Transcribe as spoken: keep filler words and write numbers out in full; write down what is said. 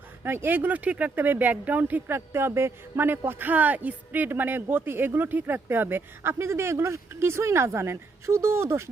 এইগুলো ঠিক রাখতে হবে, ব্যাকগ্রাউন্ড ঠিক রাখতে হবে, মানে কথা স্পিড মানে গতি এগুলো ঠিক রাখতে হবে। আপনি যদি এগুলো কিছুই না জানেন, শুধু দোষ।